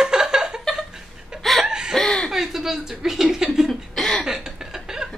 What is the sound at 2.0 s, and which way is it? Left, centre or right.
Chuckle, centre.